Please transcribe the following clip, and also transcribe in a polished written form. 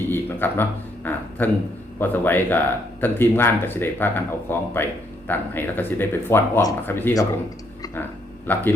อีกนะครับเนาะ ทั้งพอสวัยกับทั้งทีมงานก็สิได้พากันเอาของไปตั้งให้แล้วก็สิได้ไปฟ้อนอ้อมนะครับพี่ครับผม หลักกิ